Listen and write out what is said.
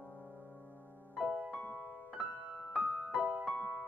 (no speech)